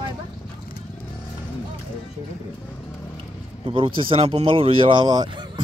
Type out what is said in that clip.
No, brouci se nám pomalu dodělává.